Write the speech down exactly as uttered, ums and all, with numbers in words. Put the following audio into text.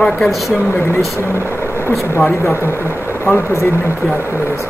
Calcium, magnesium, कुछ भारी धातुओं को हल पजीर नमकियात की वजह से।